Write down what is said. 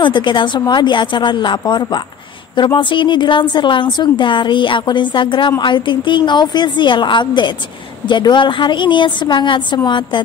Untuk kita semua di acara Lapor Pak. Informasi ini dilansir langsung dari akun Instagram Ayu Ting Ting Official Update. Jadwal hari ini, semangat semua.